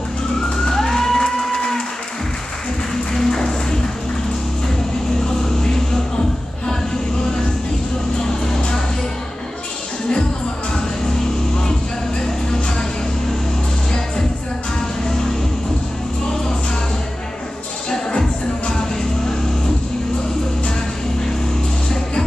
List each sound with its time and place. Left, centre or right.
0.7 s music: centre
3.2 s music: centre